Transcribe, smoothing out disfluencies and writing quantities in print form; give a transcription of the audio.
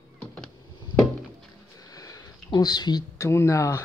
Ensuite, on a